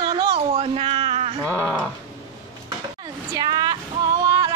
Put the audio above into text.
怎么那么稳啊？啊！夹娃娃。